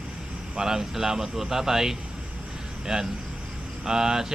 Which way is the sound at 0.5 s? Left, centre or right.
Centre.